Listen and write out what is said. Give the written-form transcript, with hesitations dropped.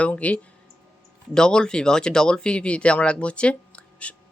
এবং কি double P বা হচ্ছে ডবল পিতে আমরা রাখবো হচ্ছে।